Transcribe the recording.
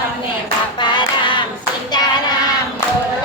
Bapa Ram Sitaram.